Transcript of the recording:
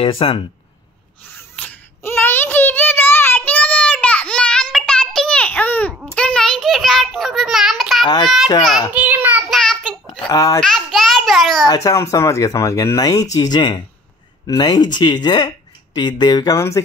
नहीं चीजें तो आती हैं वो मैम बताती हैं, जो नई चीजें आती हैं वो मैम बताती हैं। अच्छा। पुरानी चीजें मैं अपने आप। अच्छा, हम समझ गए, समझ गए। नई चीजें देविका मैम।